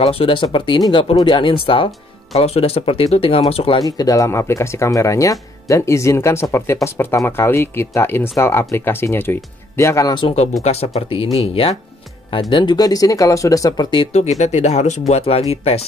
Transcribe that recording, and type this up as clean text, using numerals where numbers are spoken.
Kalau sudah seperti ini nggak perlu di uninstall. Kalau sudah seperti itu tinggal masuk lagi ke dalam aplikasi kameranya dan izinkan seperti pas pertama kali kita install aplikasinya cuy. Dia akan langsung kebuka seperti ini ya. Nah, dan juga di sini kalau sudah seperti itu kita tidak harus buat lagi tes.